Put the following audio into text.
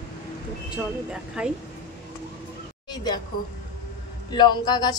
তো চলো দেখাই। এই দেখো লঙ্কা গাছ।